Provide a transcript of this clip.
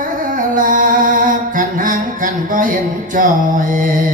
ลาบ คันห่างกันบ่เห็นจอย